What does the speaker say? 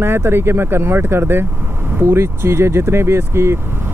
नए तरीके में कन्वर्ट कर दें पूरी चीज़ें, जितनी भी इसकी।